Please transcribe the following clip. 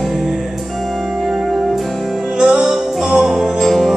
Love for the